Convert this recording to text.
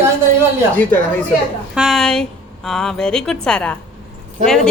Jeevitha, hi சொல்லு. Hi. Very good Sara. Revathi.